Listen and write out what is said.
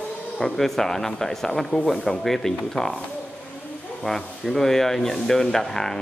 Có cơ sở nằm tại xã Văn Quốc, huyện Cẩm Khê, tỉnh Phú Thọ. Và chúng tôi nhận đơn đặt hàng.